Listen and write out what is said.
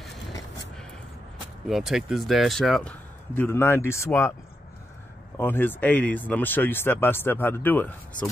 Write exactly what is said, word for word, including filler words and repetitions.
We're gonna take this dash out, do the ninety swap on his eighties, and I'm gonna show you step by step how to do it. So.